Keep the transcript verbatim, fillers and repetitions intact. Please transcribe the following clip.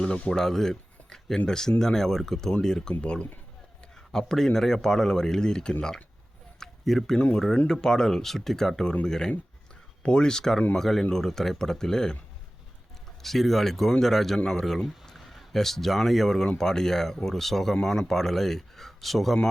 எழுதக்கூடாது என்ற சிந்தனை அவருக்கு தோன்றியிருக்கும் போலும். அப்படி நிறைய பாடல் அவர் எழுதியிருக்கின்றார். இருப்பினும் ஒரு ரெண்டு பாடல் சுட்டி காட்ட விரும்புகிறேன். போலீஸ்காரன் மகள் என்ற ஒரு திரைப்படத்திலே சீர்காழி கோவிந்தராஜன் அவர்களும் எஸ் ஜானகி அவர்களும் பாடிய ஒரு சோகமான பாடலை சுகமான.